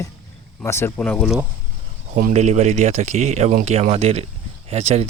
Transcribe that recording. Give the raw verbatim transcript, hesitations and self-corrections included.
মাছের পোনাগুলো home delivery দিয়ে থাকি এবং কি আমাদের হ্যাচারি।